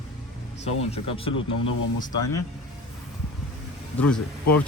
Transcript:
Салончик абсолютно в новому стані. Друзі, по